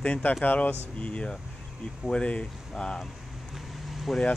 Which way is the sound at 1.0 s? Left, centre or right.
Left.